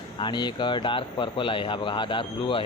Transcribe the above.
आणि एक dark purple आहे. हा बघा, हा डार्क ब्लू आहे.